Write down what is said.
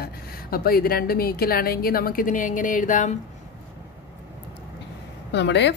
അപ്പോൾ ഇത് രണ്ടും ഈക്വൽ ആണെങ്കിൽ നമുക്കിതിനെ എങ്ങനെ എഴുതാം? നമ്മുടെ